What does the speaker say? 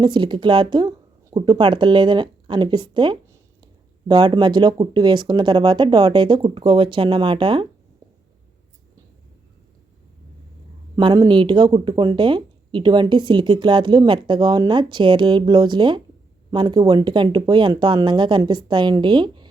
Silk cloth కుట్టు పడతలేదు అనిపిస్తే డాట్ మధ్యలో కుట్టు వేసుకున్న తర్వాత డాట్ అయితే కుట్టుకోవచ్చు అన్నమాట. మనం నీట్గా కుట్టుకుంటే ఇటువంటి సిల్క్ క్లాత్లు మెత్తగా ఉన్న చీరల బ్లౌజులే మనకి ఒంటికి అంటిపోయి ఎంతో అందంగా కనిపిస్తాయండి.